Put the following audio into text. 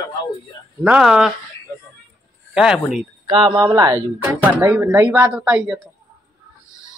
ना। क्या है पुनीत, का मामला है जो ऊपर नई नई बात बताई जातो।